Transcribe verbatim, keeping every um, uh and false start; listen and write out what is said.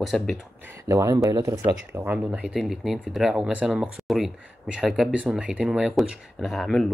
واثبته. لو عامل bilateral fracture، لو عنده ناحيتين الاثنين في دراعه مثلا مكسورين، مش هكبسه الناحيتين وما ياكلش، أنا هعمل له.